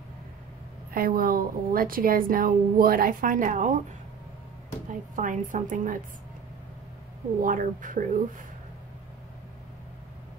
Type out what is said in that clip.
I will let you guys know what I find out. If I find something that's waterproof.